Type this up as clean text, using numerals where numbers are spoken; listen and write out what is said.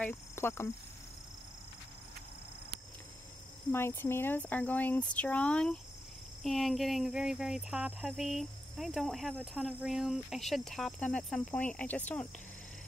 I pluck them. My tomatoes are going strong and getting very, very top heavy. I don't have a ton of room. I should top them at some point. I just don't.